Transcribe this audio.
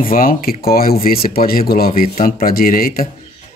Vão que corre o V, você pode regular o V tanto para a direita.